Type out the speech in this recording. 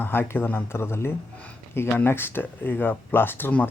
ಹಾಕಿದ ನಂತರದಲ್ಲಿ ಈಗ ನೆಕ್ಸ್ಟ್ ಈಗ ಪ್ಲಾಸ್ಟರ್.